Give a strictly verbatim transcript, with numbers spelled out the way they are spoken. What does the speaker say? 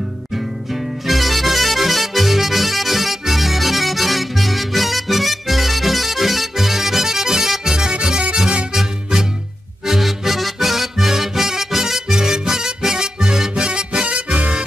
(no speech)